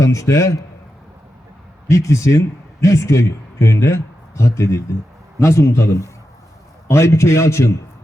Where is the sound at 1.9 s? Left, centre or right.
Left.